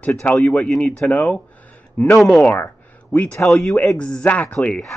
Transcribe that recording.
To tell you what you need to know? No more. We tell you exactly.